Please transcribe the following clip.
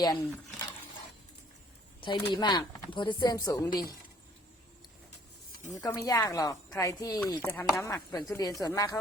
ยน ใช้ดีมากโพแทสเซียมสูงดี มันก็ไม่ยากหรอก ใครที่จะทำน้ำหมักเปลือกทุเรียนส่วนมากเขา